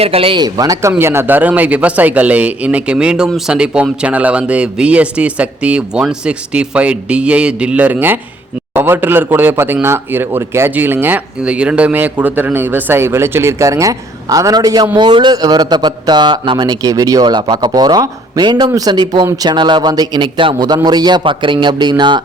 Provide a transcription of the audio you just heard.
நேயர்களே வணக்கம். என தருமை விவசாயிகளே, இன்னைக்கு மீண்டும் சந்திப்போம் சேனலை வந்து VST சக்தி 165 DI டில்லருங்க. இந்த பவர் ட்ரில்லர் கூடவே பார்த்தீங்கன்னா ஒரு கேஜிலுங்க. இந்த இரண்டுமே கொடுத்துருன்னு விவசாயி விலை சொல்லியிருக்காருங்க. அதனுடைய முழு விவரத்தை பற்றா நம்ம இன்னைக்கு வீடியோவில் பார்க்க போகிறோம். மீண்டும் சந்திப்போம் சேனலை வந்து இன்னைக்கு தான் முதன்முறையாக பார்க்குறீங்க அப்படின்னா